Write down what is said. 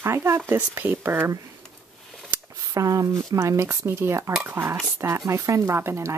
I got this paper from my mixed media art class that my friend Robin and I